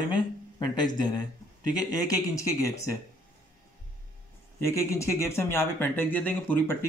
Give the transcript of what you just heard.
में पेंटेक्स देना है, ठीक है। एक एक इंच के गैप से, एक एक इंच के गैप से हम यहाँ पे पेंटेक्स दे देंगे पूरी पट्टी।